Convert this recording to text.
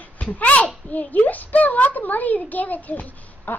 Hey, you spent a lot of money to give it to me.